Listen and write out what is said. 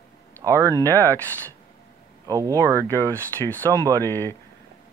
Our next award goes to somebody.